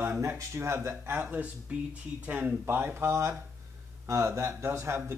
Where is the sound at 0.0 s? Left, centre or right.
Right.